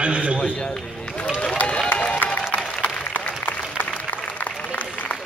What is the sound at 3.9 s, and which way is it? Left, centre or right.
Applause, left.